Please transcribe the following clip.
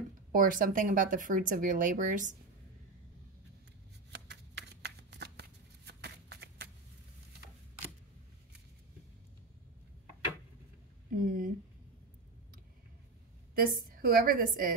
Or something about the fruits of your labors. This, whoever this